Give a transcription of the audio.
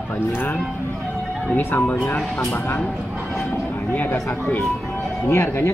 Ini sambalnya tambahan. Nah, ini ada sate. Ini harganya.